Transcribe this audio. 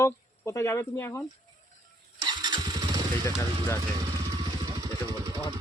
কোথায় যাবে তুমি এখন? সেইটা আমি ঘুরে আসে যেতে বলবো।